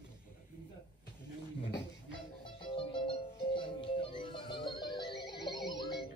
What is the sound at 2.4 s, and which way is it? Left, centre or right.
Music, centre.